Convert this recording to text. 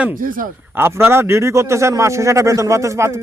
জি sir. আপনারা duty করতেছেন, মাস শেষে একটা বেতন।